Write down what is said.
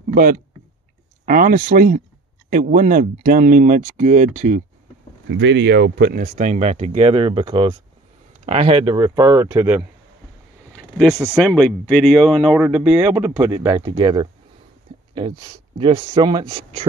But honestly, it wouldn't have done me much good to video putting this thing back together because I had to refer to the disassembly video in order to be able to put it back together. It's just so much.